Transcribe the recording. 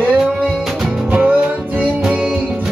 Tell me what do you need?